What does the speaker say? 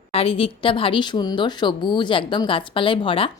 চারিদিকটা ভারী সুন্দর সবুজ, একদম গাছপালায় ভরা।